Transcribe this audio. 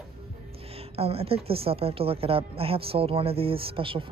I picked this up. I have to look it up. I have sold one of these special.